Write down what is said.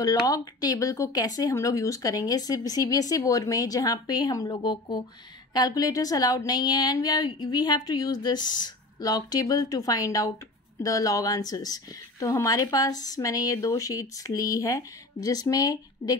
तो log table को कैसे हम लोग यूज़ करेंगे CBSE board में, जहाँ पे हम लोगों को कैलकुलेटर्स अलाउड नहीं है and we have to use this log table to find out the log answers. तो हमारे पास मैंने ये दो शीट्स ली है जिसमें।